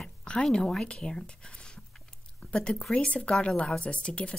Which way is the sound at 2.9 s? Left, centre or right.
Left.